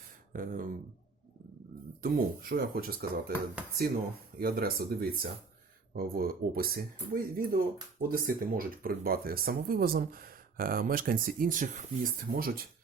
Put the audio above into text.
Тому, що я хочу сказати, ціну і адресу дивіться в описі відео. Одесити можуть придбати самовивозом, мешканці інших міст можуть.